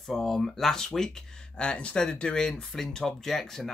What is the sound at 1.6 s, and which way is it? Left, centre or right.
Speech, left.